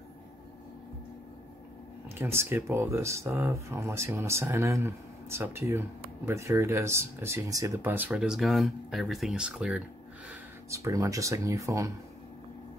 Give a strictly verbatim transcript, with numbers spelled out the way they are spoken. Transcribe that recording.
You can skip all this stuff unless you wanna sign in. It's up to you. But here it is. As you can see, the password is gone. Everything is cleared. It's pretty much just like new phone.